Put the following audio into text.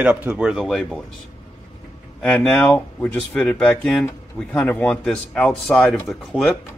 Up to where the label is. And now we just fit it back in. We kind of want this outside of the clip.